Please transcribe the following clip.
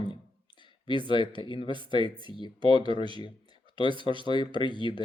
Візити, інвестиції, подорожі, хтось важливий приїде.